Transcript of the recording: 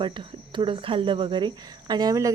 थोडं खाल्लं वगैरे आणि आम्ही लगेच.